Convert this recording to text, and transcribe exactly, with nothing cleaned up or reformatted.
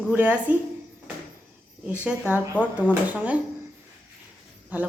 ঘুরে আসি, এসে তারপর তোমাদের সঙ্গে ভালো।